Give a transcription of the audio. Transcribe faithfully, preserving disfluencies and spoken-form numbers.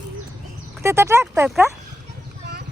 तिथं टाकतात का?